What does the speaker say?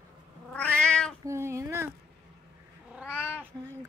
ごめんな。